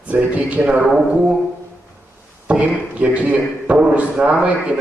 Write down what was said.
Це тільки на руку тим, які поруч з нами і.